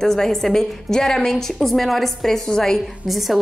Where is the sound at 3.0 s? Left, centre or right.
Centre.